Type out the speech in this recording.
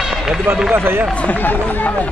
Ya te para tu casa ya.